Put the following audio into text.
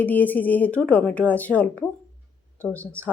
দিয়েছি যেহেতু টমেটো আছে অল্প, তো।